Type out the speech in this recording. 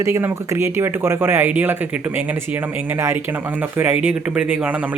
നമുക്ക് ക്രിയേറ്റീവായിട്ട് കുറേ കുറേ ഐഡിയകളൊക്കെ കിട്ടും. എങ്ങനെ ചെയ്യണം, എങ്ങനെ ആയിരിക്കണം എന്നൊക്കെ ഒരു ഐഡിയ കിട്ടുമ്പോഴത്തേക്കാണ് നമ്മൾ.